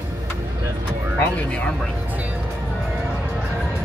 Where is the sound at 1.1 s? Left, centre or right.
Left.